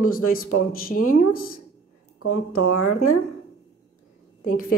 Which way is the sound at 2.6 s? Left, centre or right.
Left.